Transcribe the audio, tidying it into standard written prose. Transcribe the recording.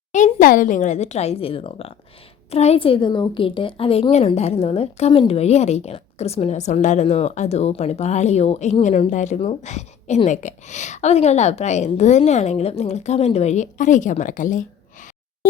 എന്തായാലും നിങ്ങളിത് ട്രൈ ചെയ്ത് നോക്കണം. ട്രൈ ചെയ്ത് നോക്കിയിട്ട് അതെങ്ങനെ ഉണ്ടായിരുന്നു എന്ന് കമൻറ്റ് വഴി അറിയിക്കണം. ക്രിസ്മസ് ഉണ്ടായിരുന്നോ അതോ പണി പാളിയോ, എങ്ങനെ ഉണ്ടായിരുന്നു എന്നൊക്കെ. അപ്പോൾ നിങ്ങളുടെ അഭിപ്രായം എന്ത് തന്നെയാണെങ്കിലും നിങ്ങൾ കമൻറ്റ് വഴി അറിയിക്കാൻ മറക്കല്ലേ.